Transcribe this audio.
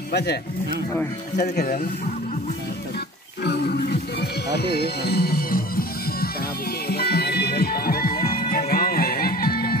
बस है। अच्छा दिखेगा ना। हाँ तो ये कहाँ किधर कहाँ गाँव है।